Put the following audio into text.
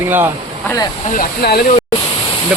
இந்த.